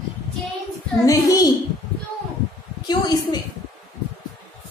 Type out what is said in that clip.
Change कर। नहीं। क्यों? क्यों इसमें?